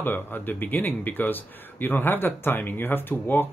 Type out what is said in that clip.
At the beginning because you don't have that timing. You have to walk.